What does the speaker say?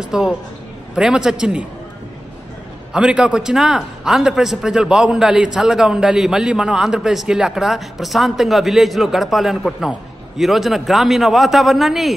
తో ప్రేమ చచ్చింది. అమెరికాకు వచ్చినా ఆంధ్రప్రదేశ్ ప్రజలు బాగుండాలి, చల్లగా ఉండాలి, మళ్ళీ మనం ఆంధ్రప్రదేశ్కి వెళ్ళి అక్కడ ప్రశాంతంగా విలేజ్లో గడపాలి అనుకుంటున్నాం. ఈ రోజున గ్రామీణ వాతావరణాన్ని.